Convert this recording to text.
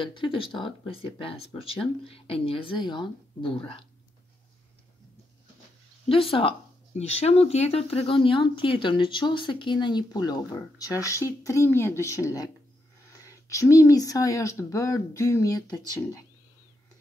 37,5% e njerëzve janë burra. Ndërsa, një shembull tjetër tregon një anë tjetër, në qoftë se kena një pulover që është shit 3200 lek, çmimi i saj është bërë 2800 lek.